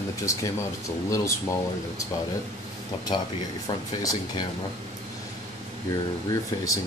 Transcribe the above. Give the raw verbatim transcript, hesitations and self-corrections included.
That just came out. It's a little smaller, that's about it. Up top you got your front-facing camera, your rear-facing.